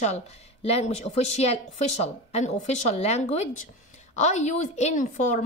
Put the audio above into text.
Language، مش official، official، unofficial language. I use informal.